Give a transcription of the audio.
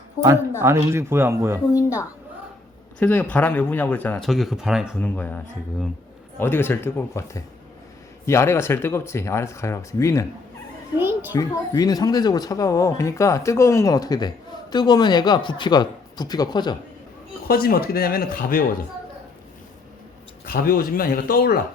보인다. 안에 움직임 보여, 안 보여? 보인다. 세종이 바람이 왜 부냐고 그랬잖아. 저게 그 바람이 부는 거야, 지금. 어디가 제일 뜨거울 것 같아? 이 아래가 제일 뜨겁지? 아래에서 가라고 했어. 위는? 위는 차가워. 위는 상대적으로 차가워. 그러니까 뜨거운 건 어떻게 돼? 뜨거우면 얘가 부피가 커져. 커지면 어떻게 되냐면 가벼워져. 가벼워지면 얘가 떠올라.